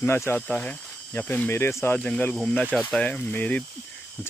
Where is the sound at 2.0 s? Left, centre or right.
Centre.